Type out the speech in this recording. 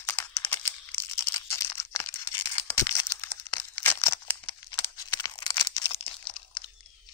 (no speech)